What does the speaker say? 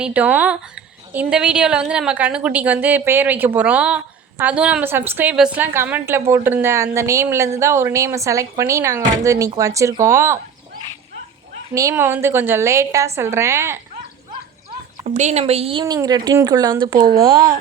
பண்ணிட்டோம். இந்த வீடியோவில் வந்து நம்ம கன்றுக்குட்டிக்கு வந்து பேர் வைக்க போகிறோம். அதுவும் நம்ம சப்ஸ்கிரைபர்ஸ்லாம் கமெண்ட்டில் போட்டிருந்த அந்த நேம்லேருந்து தான் ஒரு நேமை செலக்ட் பண்ணி நாங்கள் வந்து இன்றைக்கி வச்சுருக்கோம். நேமை வந்து கொஞ்சம் லேட்டாக சொல்கிறேன். அப்படியே நம்ம ஈவினிங் ரொட்டீன்குள்ளே வந்து போவோம்.